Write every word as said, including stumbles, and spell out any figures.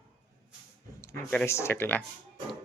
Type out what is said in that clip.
શું કરે છે ચકલા?